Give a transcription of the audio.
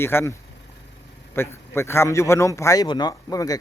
คัน ไปค่ำอยู่พนมไพรพุ้นเนาะ บ่แม่น